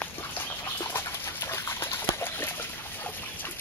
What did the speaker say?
(no speech)